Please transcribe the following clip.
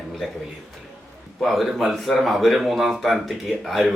ഞങ്ങളുടെയൊക്കെ വിലയിരുത്തൽ. ഇപ്പോൾ അവർ മത്സരം, അവർ മൂന്നാം സ്ഥാനത്തേക്ക് ആര്?